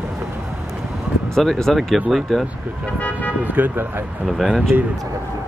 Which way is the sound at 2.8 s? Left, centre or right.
Left.